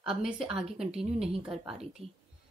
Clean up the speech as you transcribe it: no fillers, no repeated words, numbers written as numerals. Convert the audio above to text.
अब मैं इसे आगे कंटिन्यू नहीं कर पा रही थी।